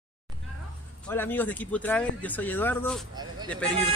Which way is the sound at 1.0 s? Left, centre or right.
Centre.